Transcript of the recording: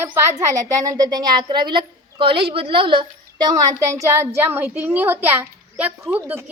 Pass झाल्या. त्यानंतर त्यांनी 11वीला कॉलेज बदलवलं, तेव्हा त्यांच्या ज्या मैत्रिणी होत्या त्या खूप दुःखी.